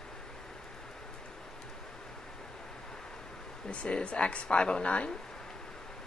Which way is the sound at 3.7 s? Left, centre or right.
Left.